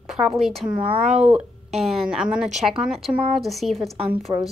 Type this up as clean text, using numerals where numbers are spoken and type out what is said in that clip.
probably tomorrow, and I'm going to check on it tomorrow to see if it's unfrozen.